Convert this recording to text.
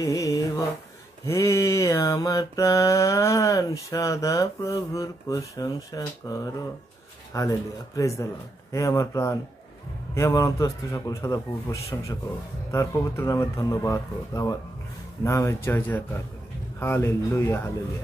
হে আমার প্রাণ, সদা প্রভুর প্রশংসা করো। Hallelujah, praise the Lord. হে আমার প্রাণ, হে আমার অন্তরস্থ সকল, সদা প্রভুর প্রশংসা করো, তার পবিত্র নামের ধন্যবাদ করো, তার নামের জয় জয়কার করে। Hallelujah, hallelujah.